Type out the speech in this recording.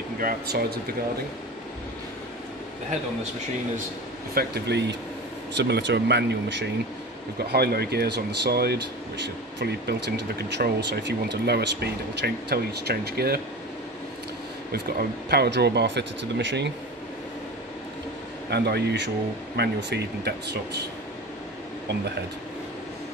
You can go out the sides of the guarding. The head on this machine is effectively similar to a manual machine. We've got high-low gears on the side, which are fully built into the control, so if you want a lower speed, it will tell you to change gear. We've got a power drawbar fitted to the machine, and our usual manual feed and depth stops on the head.